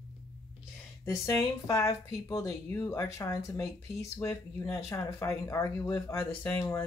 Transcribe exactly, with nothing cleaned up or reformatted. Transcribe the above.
The same five people that you are trying to make peace with, you're not trying to fight and argue with, are the same ones.